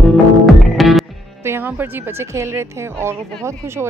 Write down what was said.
तो यहाँ पर जी बच्चे खेल रहे थे और वो बहुत खुश हो।